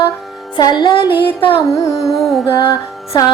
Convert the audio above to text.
సలలితముగా.